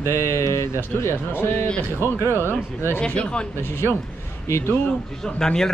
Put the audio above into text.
De Asturias, no sé, de Gijón creo, ¿no? De Gijón. De Xixón. ¿Y tú? Daniel.